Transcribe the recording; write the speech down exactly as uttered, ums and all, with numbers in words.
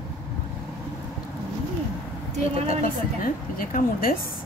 তুই মানামানি কর। হ্যাঁ, তুই যে কামড় দেস।